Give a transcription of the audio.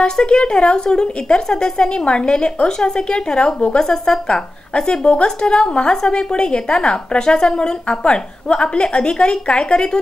शासकीय ठराव सोडून इतर सदस्यांनी मांडलेले अशासकीय ठराव बोगस असतात का? असे बोगस ठराव महासभेपुढे येताना प्रशासन म्हणून आपण व आपले अधिकारी काय करीत होते?